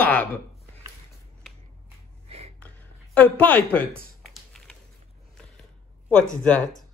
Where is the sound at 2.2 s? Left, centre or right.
Right.